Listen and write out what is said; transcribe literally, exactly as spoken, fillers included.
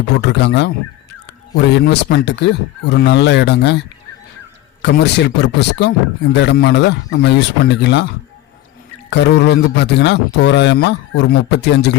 போட்டிருக்காங்க. ஒரு இன்வெஸ்ட்மெண்ட்டுக்கு ஒரு நல்ல இடங்க. கமர்ஷியல் பர்பஸ்க்கும் இந்த இடமானதை நம்ம யூஸ் பண்ணிக்கலாம். கரூர்லேருந்து பார்த்தீங்கன்னா தோராயமாக ஒரு முப்பத்தி அஞ்சு.